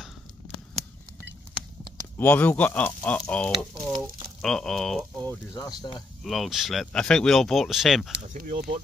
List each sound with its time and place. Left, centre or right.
2.1 s speech: centre
3.5 s speech: right
4.4 s speech: centre
5.5 s speech: centre
6.2 s speech: centre
8.1 s speech: right